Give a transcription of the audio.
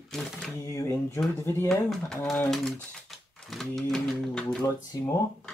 If you enjoyed the video and you would like to see more,